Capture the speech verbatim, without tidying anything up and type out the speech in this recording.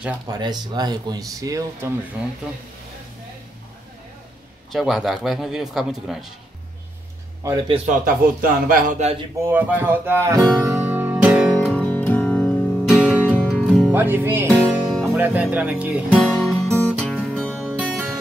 Já aparece lá, reconheceu, tamo junto. Deixa eu aguardar, que vai o vídeo ficar muito grande. Olha, pessoal, tá voltando, vai rodar de boa, vai rodar. Pode vir, a mulher tá entrando aqui.